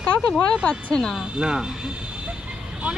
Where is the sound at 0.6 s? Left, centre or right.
Left.